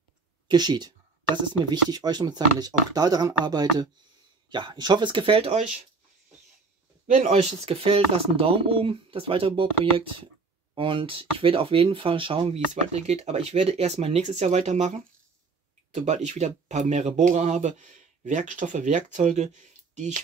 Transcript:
geschieht. Das ist mir wichtig, euch nochmal zu zeigen, dass ich auch da daran arbeite. Ja, ich hoffe, es gefällt euch. Wenn euch es gefällt, lasst einen Daumen oben, das weitere Bauprojekt. Und ich werde auf jeden Fall schauen, wie es weitergeht. Aber ich werde erstmal nächstes Jahr weitermachen. Sobald ich wieder ein paar mehrere Bohrer habe, Werkstoffe, Werkzeuge, die ich